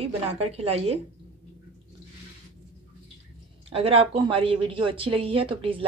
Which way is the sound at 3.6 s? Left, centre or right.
Right.